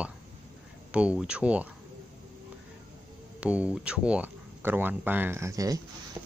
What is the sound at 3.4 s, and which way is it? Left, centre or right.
Speech, centre.